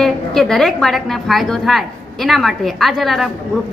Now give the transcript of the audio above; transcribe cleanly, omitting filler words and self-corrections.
કે દરેક બાળકને ફાયદો થાય એના માટે આ જલારામ ગ્રુપ.